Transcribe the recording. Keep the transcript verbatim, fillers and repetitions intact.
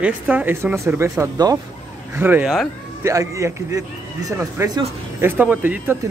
Esta es una cerveza Duff real. Y aquí dicen los precios. Esta botellita tiene